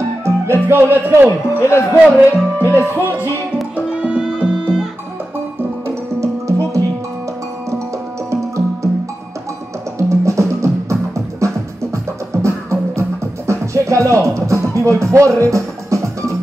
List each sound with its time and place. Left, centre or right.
0.2 s speech: right
1.6 s speech: left
2.6 s speech: right
3.7 s music: centre
6.2 s music: right
8.3 s music: right
9.9 s music: right